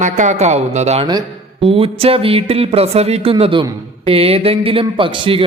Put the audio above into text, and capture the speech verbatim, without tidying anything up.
കണക്കാക്കാവുന്നതാണ്. പൂച്ച വീട്ടിൽ പ്രസവിക്കുന്നതും ഏതെങ്കിലും പക്ഷികൾ.